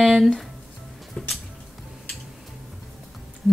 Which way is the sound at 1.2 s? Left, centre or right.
Left.